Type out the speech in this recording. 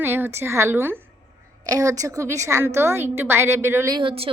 এ হচ্ছে হালুম, এ হচ্ছে খুবই শান্ত, একটু বাইরে বেরোলেই হচ্ছে।